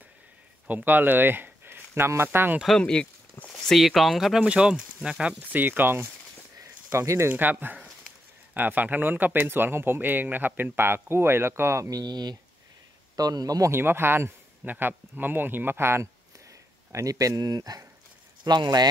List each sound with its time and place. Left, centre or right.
0.7 s speech: right
2.8 s speech: centre
3.3 s a sound: centre
3.7 s speech: centre
4.4 s speech: centre
5.5 s speech: right
6.6 s a sound: right
7.2 s speech: right
13.1 s a man's voice: right
13.7 s speech: right
16.9 s speech: right